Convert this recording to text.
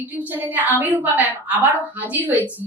YouTube চ্যানেলে আমি রূপা ma'am আবারও হাজির হয়েছি।